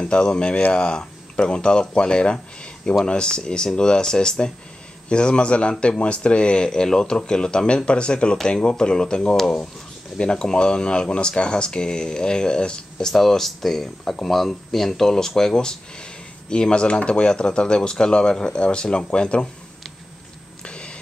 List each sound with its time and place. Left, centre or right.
0.0 s speech: left
13.1 s speech: centre; by 19.4 s left
20.6 s a sound: left